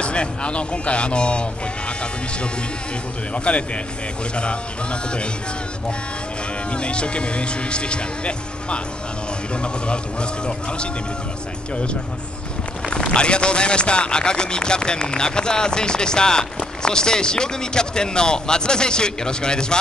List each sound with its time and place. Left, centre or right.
0.0 s speech: left
3.3 s speech: left
6.7 s speech: left
13.1 s speech: left